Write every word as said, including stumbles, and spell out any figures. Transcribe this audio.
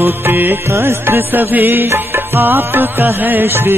के अस्त्र सभी आपका है श्री।